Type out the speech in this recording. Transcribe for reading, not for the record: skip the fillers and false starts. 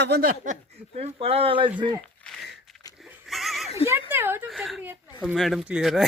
तुम्ही पळायला आलाय. येत नाही हो, तुमच्याकडे येत नाही. मॅडम क्लिअर आहे.